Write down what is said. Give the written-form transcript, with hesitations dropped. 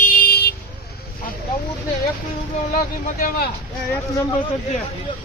આ 14 ને 21 રૂપિયા લાખી મજામાં. એક નંબર કરજે.